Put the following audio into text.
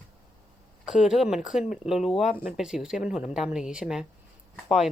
คือถ้าเกิดมันขึ้นเรารู้ว่ามันเป็นสิวเสี้ยนมันหัวดำๆอะไรอย่างงี้ใช่ไหม ปล่อย